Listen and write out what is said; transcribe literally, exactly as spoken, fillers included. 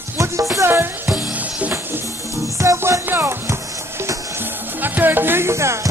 What did you say? Say what, y'all? I can't hear you now.